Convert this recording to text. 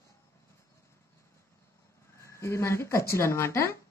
ఇది మనకి ఖర్చులు అనమాట.